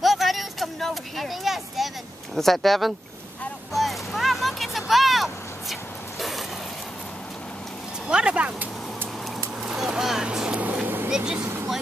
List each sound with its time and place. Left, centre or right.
0.0 s a sound: centre
2.3 s speech: centre
3.7 s vehicle: centre
8.1 s speech: centre
9.6 s vehicle: centre; by 11.0 s right
11.1 s vehicle: centre